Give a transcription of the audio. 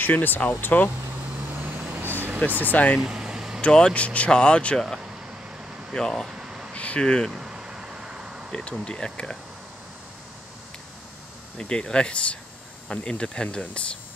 Schönes Auto. Das ist ein Dodge Charger. Ja, schön. Geht um die Ecke. Er geht rechts an Independence.